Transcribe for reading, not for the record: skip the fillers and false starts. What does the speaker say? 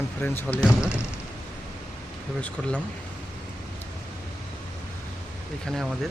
Conference হলে আমরা প্রবেশ করলাম। এখানে আমাদের।